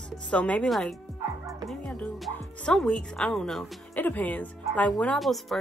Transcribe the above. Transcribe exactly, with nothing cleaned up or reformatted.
So maybe like, maybe I do some weeks, I don't know. It depends. Like when I was first